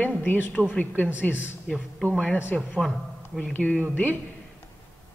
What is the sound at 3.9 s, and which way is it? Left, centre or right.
Speech, left.